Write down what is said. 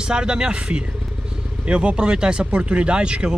Da minha filha. Eu vou aproveitar essa oportunidade que eu vou